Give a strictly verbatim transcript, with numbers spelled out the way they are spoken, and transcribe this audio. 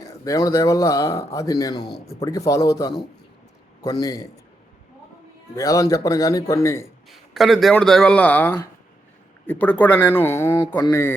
దేవుడి దయ వల్ల అది నేను ఇప్పటికీ ఫాలో అవుతాను. కొన్ని వేలని చెప్పను కానీ కొన్ని, కానీ దేవుడి దయ వల్ల ఇప్పటికి కూడా నేను కొన్ని.